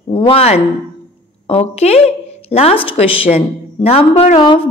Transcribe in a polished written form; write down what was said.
1. Okay, last question. Number of